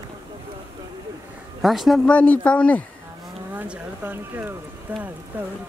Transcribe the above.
हाँस्न पनि पाउने। मान्छेहरू त अनि के भित्ता भित्ता।